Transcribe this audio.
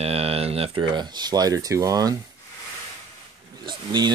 And after a slide or two on, just lean